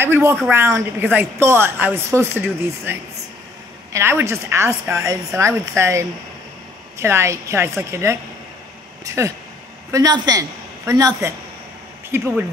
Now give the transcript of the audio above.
I would walk around because I thought I was supposed to do these things. And I would just ask guys, and I would say, can I suck your dick? For nothing. For nothing. People would